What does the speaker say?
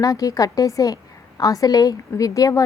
కట్టేసే. అసలే విద్య.